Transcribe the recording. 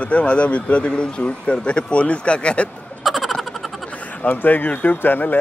माझा मित्र तिकडून शूट करतोय. पोलीस काका आहेत. आमचा एक युट्यूब चॅनल आहे.